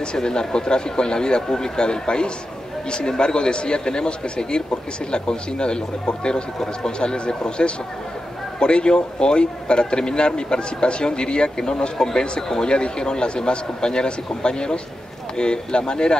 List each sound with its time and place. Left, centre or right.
0.0 s a man's voice: left